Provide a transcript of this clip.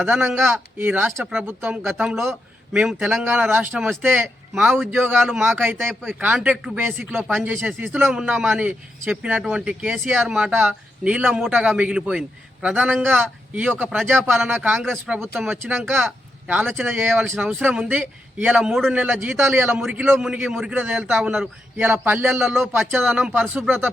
ప్రధానంగా ఈ రాష్ట్ర ప్రభుత్వం గతంలో మేము తెలంగాణ రాష్ట్రం వస్తే మా ఉద్యోగాలు మాకైతే కాంట్రాక్ట్ బేసిక్లో పనిచేసే స్థితిలో ఉన్నామని చెప్పినటువంటి కేసీఆర్ మాట నీళ్ళ మూటగా మిగిలిపోయింది. ప్రధానంగా ఈ యొక్క ప్రజాపాలన కాంగ్రెస్ ప్రభుత్వం వచ్చినాక ఆలోచన చేయవలసిన అవసరం ఉంది. ఇలా 3 నెలల జీతాలు ఇలా మురికిలో మునిగి మురికిలో తేలుతా ఉన్నారు. ఇలా పల్లెలలో పచ్చదనం, పరిశుభ్రత.